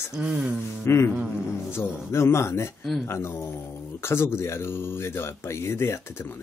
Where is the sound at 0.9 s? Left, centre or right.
Left.